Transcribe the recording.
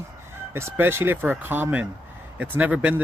Especially for a common. It's never been